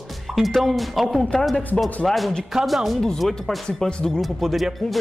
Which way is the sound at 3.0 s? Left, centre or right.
Centre.